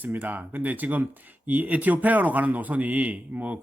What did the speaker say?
있습니다. 근데 지금 이 에티오피아로 가는 노선이 뭐